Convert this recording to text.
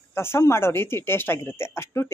ರಸಂ ಮಾಡೋ ರೀತಿ ಟೇಸ್ಟಾಗಿರುತ್ತೆ ಅಷ್ಟು.